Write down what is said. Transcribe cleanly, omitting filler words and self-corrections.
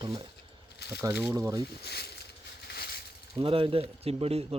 ആ കഴിവുകൾ കുറയും. അന്നേരം അതിന്റെ ചിമ്പടി.